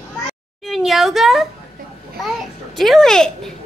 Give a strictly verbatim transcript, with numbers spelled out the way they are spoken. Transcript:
Doing yoga? Do it.